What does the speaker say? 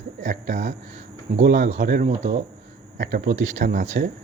একটা গোলা ঘরের মতো একটা প্রতিষ্ঠান আছে।